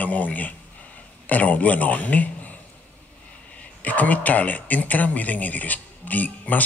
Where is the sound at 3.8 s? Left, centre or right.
Left.